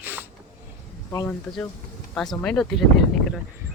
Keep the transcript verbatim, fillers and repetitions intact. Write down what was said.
પવન તો જો પાછો માંડ્યો ધીરે ધીરે નીકળવા.